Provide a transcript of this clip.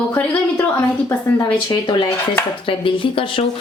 ખરેખર મિત્રો, આ માહિતી પસંદ આવે છે તો like, share, subscribe દિલથી કરશો.